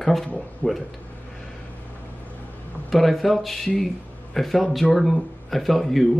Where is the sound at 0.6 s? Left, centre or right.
Left.